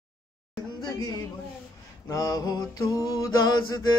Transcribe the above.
जिंदगी भर ना हो तू उदास।